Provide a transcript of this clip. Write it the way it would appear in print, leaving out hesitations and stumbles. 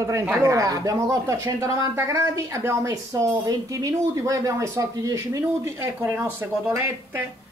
Allora, abbiamo cotto a 190 gradi, abbiamo messo 20 minuti, poi abbiamo messo altri 10 minuti. Ecco le nostre cotolette.